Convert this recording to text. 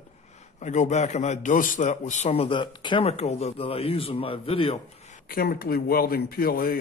I go back and I dose that with some of that chemical that I use in my video, chemically welding PLA.